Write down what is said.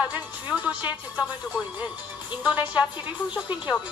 등 주요 도시에 지점을 두고 있는 인도네시아 TV 홈쇼핑 기업입니다.